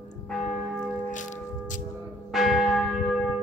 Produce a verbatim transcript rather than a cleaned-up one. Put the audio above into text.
(no speech)